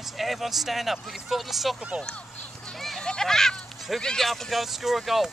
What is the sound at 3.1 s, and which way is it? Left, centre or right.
Speech, centre.